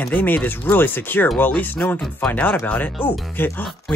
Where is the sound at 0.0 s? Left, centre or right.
Left.